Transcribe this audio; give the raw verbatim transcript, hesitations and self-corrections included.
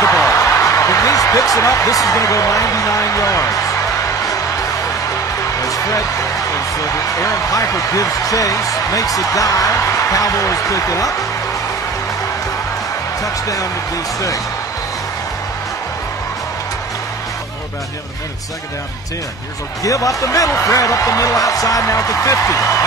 The ball. McNeese picks it up. This is going to go ninety-nine yards. As Fred, as uh, Aaron Piper gives chase, makes a dive. Cowboys pick it up. Touchdown McNeese State. More about him in a minute. Second down and ten. Here's a give up the middle. Fred up the middle outside now at the fifty.